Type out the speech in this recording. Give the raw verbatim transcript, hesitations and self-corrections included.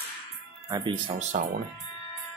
i pê sáu sáu này.